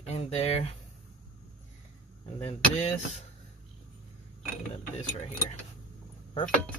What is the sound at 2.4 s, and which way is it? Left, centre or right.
Speech, left.